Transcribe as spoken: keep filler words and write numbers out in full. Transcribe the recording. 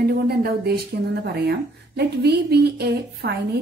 കൊണ്ട് എന്താ ഉദ്ദേശിക്കുന്നതെന്ന് പറയാം. Let V be a finite.